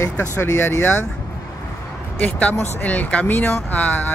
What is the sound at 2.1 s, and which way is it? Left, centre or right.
Speech, left.